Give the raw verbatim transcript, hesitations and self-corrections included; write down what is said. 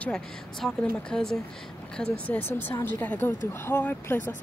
Track. Talking to my cousin. My cousin said sometimes you gotta go through hard places. I said,